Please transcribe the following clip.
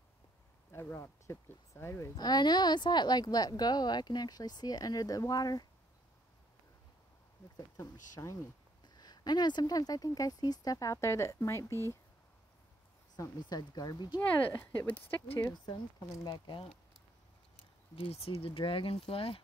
That rock tipped it sideways. I know, I saw it like let go. I can actually see it under the water. Looks like something shiny. I know, sometimes I think I see stuff out there that might be something besides garbage. Yeah, that it would stick to. Ooh, the sun's coming back out. Do you see the dragonfly?